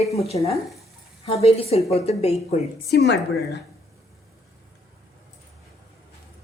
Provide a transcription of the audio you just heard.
ಮುಚ್ಚೋಣ. ಹಬೆಲಿ ಸ್ವಲ್ಪ ಹೊತ್ತು ಬೇಯ್ಕೊಳ್ಳಿ. ಸಿಮ್ ಮಾಡಿಬಿಡೋಣ.